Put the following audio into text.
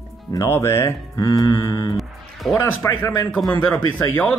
9? Ora Spider-Man, come un vero pizzaiolo,